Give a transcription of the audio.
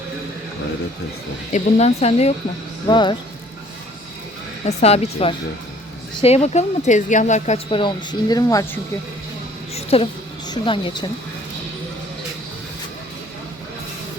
Daire testleri. E bundan sende yok mu? Var. Ha, sabit var. Şeye bakalım mı tezgahlar kaç para olmuş? İndirim var çünkü. Şu taraf, şuradan geçelim.